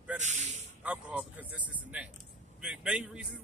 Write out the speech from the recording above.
Better than alcohol because this, this, and that. The main reason.